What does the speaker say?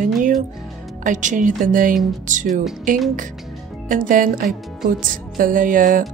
Menu, I change the name to ink, and then I put the layer